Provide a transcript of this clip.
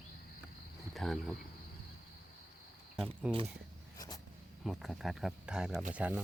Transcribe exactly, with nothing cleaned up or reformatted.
ทานครับ ครับอุ้ย หมดกกัดครับทานกับประชันเนาะ